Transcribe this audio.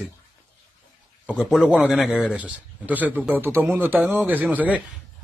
Porque el pueblo cubano tiene que ver eso. Entonces todo el mundo está, no, que si no sé qué.